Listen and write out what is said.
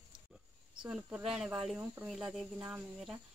सोनपुर रहने वाली हूँ, प्रमीला देवी नाम है मेरा।